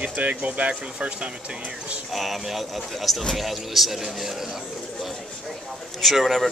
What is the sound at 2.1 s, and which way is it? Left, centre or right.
Speech, centre.